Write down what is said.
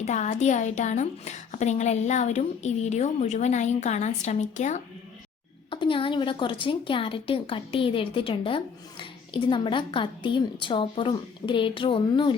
ഇതാദ്യമായിട്ടാണ്. അപ്പോൾ നിങ്ങളെല്ലാവരും ഈ വീഡിയോ മുഴുവനായും കാണാൻ ശ്രമിക്കുക. അപ്പോൾ ഞാനിവിടെ കുറച്ച് ക്യാരറ്റ് കട്ട് ചെയ്തെടുത്തിട്ടുണ്ട്. ഇത് നമ്മുടെ കത്തിയും ചോപ്പറും ഗ്രേറ്ററും ഒന്നുമില്ല.